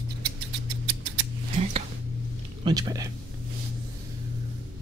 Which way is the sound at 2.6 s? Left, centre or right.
Centre.